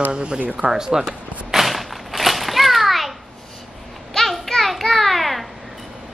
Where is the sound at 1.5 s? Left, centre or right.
Centre.